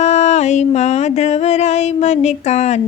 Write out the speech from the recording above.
માધવરાય મને કાન.